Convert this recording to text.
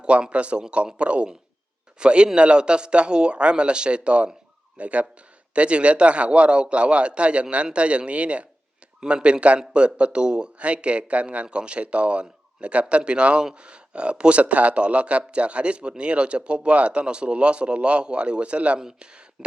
ความประสงค์ของพระองค์ فإن لو تفتح عمل الشيطان นะครับแต่จริงแล้วถ้าหากว่าเรากล่าวว่าถ้าอย่างนั้นถ้าอย่างนี้เนี่ย มันเป็นการเปิดประตูให้แก่การงานของชัยฏอนนะครับท่านพี่น้อง ผู้ศรัทธาต่ออัลเลาะห์ครับจากหะดีษบทนี้เราจะพบว่าท่านรอซูลุลลอฮ์ศ็อลลัลลอฮุอะลัยฮิวะซัลลัม